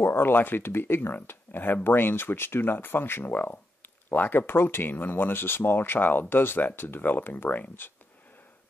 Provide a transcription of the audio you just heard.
Are likely to be ignorant and have brains which do not function well. Lack of protein when one is a small child does that to developing brains.